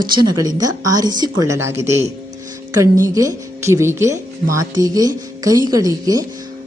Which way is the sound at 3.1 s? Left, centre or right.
Centre.